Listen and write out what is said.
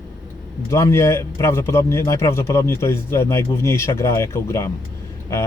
Dla mnie najprawdopodobniej to jest najgłówniejsza gra, jaką gram.